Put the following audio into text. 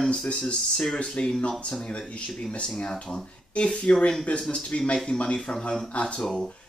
This is seriously not something that you should be missing out on if you're in business to be making money from home at all.